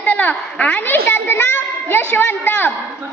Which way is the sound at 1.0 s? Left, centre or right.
Left.